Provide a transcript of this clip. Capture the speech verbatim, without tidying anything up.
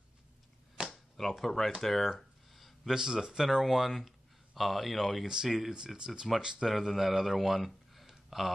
That I'll put right there. This is a thinner one. Uh, you know, you can see it's, it's, it's much thinner than that other one. Uh,